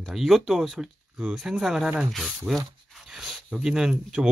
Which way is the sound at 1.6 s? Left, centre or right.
Centre.